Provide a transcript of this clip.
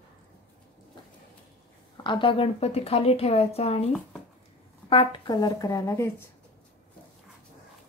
आता गणपती खाली ठेवायचा आणि पाट कलर करायला घ्यायचं.